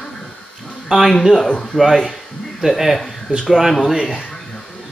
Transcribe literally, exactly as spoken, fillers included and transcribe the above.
I know, right, that uh, there's grime on it.